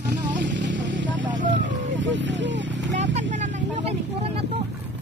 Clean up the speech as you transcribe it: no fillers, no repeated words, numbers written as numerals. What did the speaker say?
Latag na naman nyo kay lingkuran na to.